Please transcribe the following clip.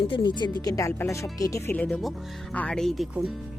কিন্তু নিচের দিকে ডালপালা সব কেটে ফেলে দেবো। আর এই দেখুন।